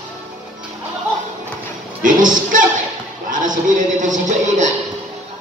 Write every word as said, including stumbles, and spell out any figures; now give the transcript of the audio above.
Didiskarte para sa gilid ito si Jaina.